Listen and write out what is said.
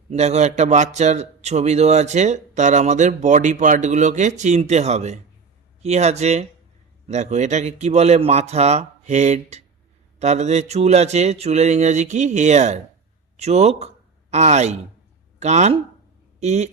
দেখো, একটা বাচ্চার ছবি দেওয়া আছে, তার আমাদের বডি পার্টগুলোকে চিনতে হবে। কি আছে দেখো, এটাকে কি বলে? মাথা, হেড। তার চুল আছে, চুলের ইংরাজি কি? হেয়ার। চোখ, আই। কান,